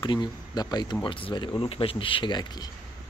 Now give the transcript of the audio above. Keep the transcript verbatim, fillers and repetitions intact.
Premium da Paito Motors, velho. Eu nunca imaginei chegar aqui.